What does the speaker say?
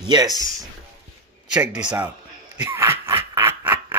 Yes. Check this out.